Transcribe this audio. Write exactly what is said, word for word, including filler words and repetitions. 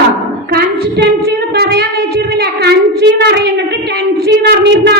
Consistency എന്ന് പറയാൻ വെച്ചിരുന്നില്ല. കൻസി എന്ന് അറിയുന്നിട്ട് ടെൻസി എന്ന് പറഞ്ഞിരുന്ന.